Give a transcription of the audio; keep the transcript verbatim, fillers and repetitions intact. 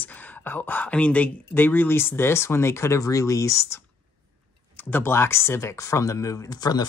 Oh, I mean, they, they released this when they could have released the black Civic from the movie, from the